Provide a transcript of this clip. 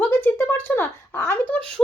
চিনতে পারছো না? আমি তোমার।